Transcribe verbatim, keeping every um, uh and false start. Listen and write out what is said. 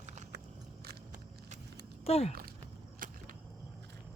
There.